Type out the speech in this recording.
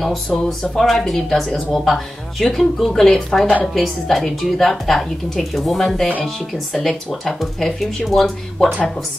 Also Sephora, I believe, does it as well, but you can Google it, find out the places that they do that, that you can take your woman there and she can select what type of perfume she wants, what type of